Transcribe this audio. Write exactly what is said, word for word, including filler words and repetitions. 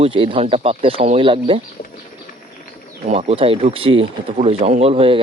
এই ধানটা পাকতে সময় লাগবে। ওমা, কোথায় ঢুকছি, এত পুরো জঙ্গল হয়ে গেছে।